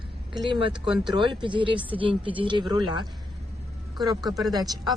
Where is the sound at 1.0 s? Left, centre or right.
Centre.